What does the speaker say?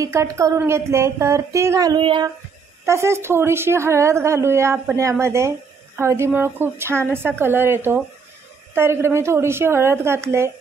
Cut करून घेतले, तर ती घालूया. तसेच थोडीशी हळद घालूया आपण यामध्ये. हळदीमुळे खूप छान असा कलर येतो. तर इकडे मी थोडीशी हळद घातले.